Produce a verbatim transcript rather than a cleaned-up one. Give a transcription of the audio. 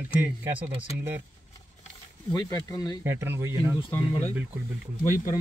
के कैसा था? सिमिलर वही पैटर्न है, पैटर्न वही है ना, हिंदुस्तान वाला। बिल्कुल बिल्कुल वही।